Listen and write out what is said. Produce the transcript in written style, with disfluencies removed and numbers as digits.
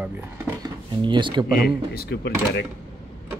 And ये इसके ऊपर हम इसके ऊपर डायरेक्ट।